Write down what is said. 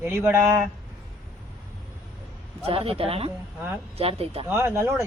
ಎಳಿಬೇಡ. ಜಾರ್ತೈತಲ್ಲ ಅಣ್ಣ? ಹಾ. ಜಾರ್ತೈತಾ? ಹಾ, ನೋಡು.